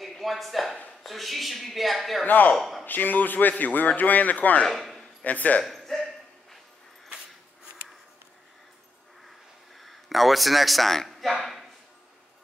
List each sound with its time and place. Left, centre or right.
0.0 s speech: centre
2.2 s a man's voice: left
2.5 s speech: centre
2.8 s a man's voice: left
4.6 s speech: centre
5.2 s a man's voice: left
5.6 s a sound: centre
9.8 s speech: centre